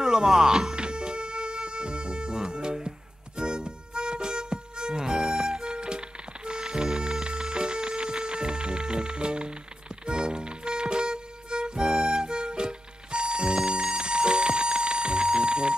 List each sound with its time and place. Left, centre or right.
0.0 s speech: centre
0.7 s music: right
5.6 s music: right
13.7 s alarm: centre